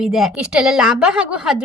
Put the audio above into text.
ಇದೆ. ಇಷ್ಟೆಲ್ಲ ಲಾಭ ಹಾಗೂ.